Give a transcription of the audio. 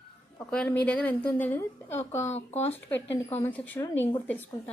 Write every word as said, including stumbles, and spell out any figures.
ఒకవేళ మీ దగ్గర ఎంత ఉందనేది ఒక కాస్ట్ పెట్టండి కామెంట్ సెక్షన్లో, నేను కూడా తెలుసుకుంటాను.